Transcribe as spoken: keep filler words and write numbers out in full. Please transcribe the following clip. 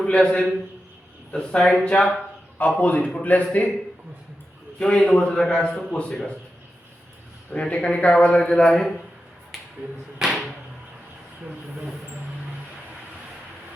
कुठली असेल तर साईनच्या अपोजिट कुठली असते किंवा इन्व्हर्सचा काय असतो? कोसेक असतो. तर या ठिकाणी काय व्हायला लागलेलं आहे?